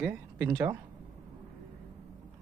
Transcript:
Pincha.